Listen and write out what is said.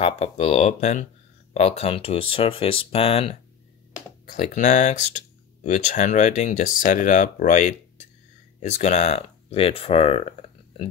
Pop-up will open. Welcome to Surface Pen. Click next. Which handwriting? Just set it up right. It's gonna wait for.